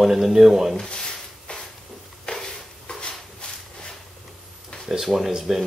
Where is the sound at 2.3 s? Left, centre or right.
Left.